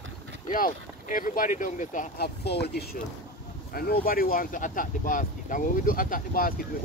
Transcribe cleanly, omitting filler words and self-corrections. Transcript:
Yo, everybody down there have foul issues. And nobody wants to attack the basket. And when we do attack the basket, we